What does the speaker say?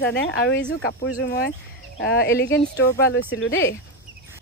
জানে। আৰু এইযোৰ কাপোৰযোৰ মই এলিগেণ্ট ষ্ট'ৰৰ পৰা লৈছিলোঁ দেই।